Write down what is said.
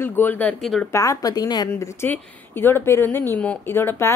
கோல்டாக இருக்குது. இதோட பேர் பார்த்தீங்கன்னா இறந்துருச்சு. இதோட பேர் வந்து நீமோ. இதோட பேர்.